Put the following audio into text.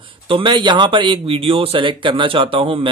तो मैं यहां पर एक वीडियो सेलेक्ट करना चाहता हूं।